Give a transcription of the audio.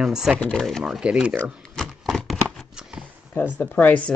On the secondary market either, because the prices.